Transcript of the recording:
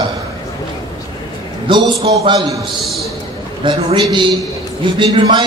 Those core values that already you've been reminded.